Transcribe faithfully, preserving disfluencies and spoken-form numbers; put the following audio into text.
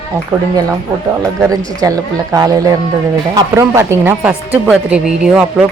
குடுமியெல்லாம் போட்டு அழகாக இருந்துச்சு செல்ல பிள்ளை காலையில் இருந்ததை விட. அப்புறம் பார்த்தீங்கன்னா first birthday video upload.